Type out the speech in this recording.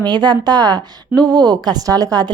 మీదంతా నువ్వు కష్టాలు కాదు.